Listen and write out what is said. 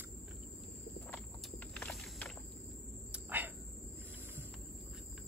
哎呀。